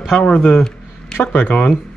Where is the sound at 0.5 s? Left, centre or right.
Centre.